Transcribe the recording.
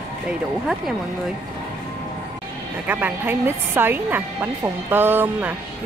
Đầy đủ hết nha mọi người. Các bạn thấy mít sấy nè, bánh phồng tôm nè.